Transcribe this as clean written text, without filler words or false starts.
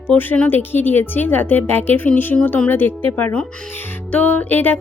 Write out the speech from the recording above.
পোর্শনও দেখিয়ে দিয়েছি, যাতে ব্যাকের ফিনিশিংও তোমরা দেখতে পারো। তো এই দেখো।